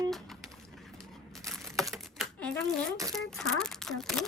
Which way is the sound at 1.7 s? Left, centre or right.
Centre.